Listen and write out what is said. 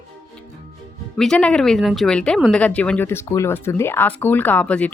విజయనగర్ వీధి నుంచి వెళ్తే ముందుగా జీవన్ జ్యోతి స్కూల్ వస్తుంది. ఆ స్కూల్కి ఆపోజిట్.